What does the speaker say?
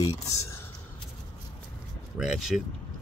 Ratchet.